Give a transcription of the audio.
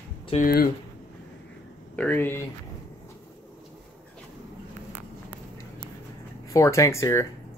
2, 3, 4 tanks here.